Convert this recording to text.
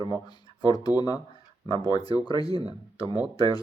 Фортуна на боці України. Тому тиждень.